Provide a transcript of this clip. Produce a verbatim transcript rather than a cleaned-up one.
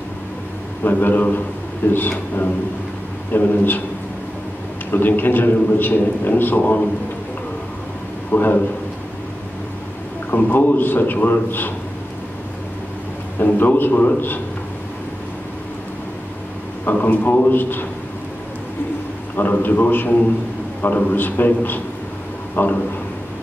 Like that of His um, Eminence Rabten Khenchen Rinpoche and so on, who have composed such words, and those words are composed out of devotion, out of respect, out of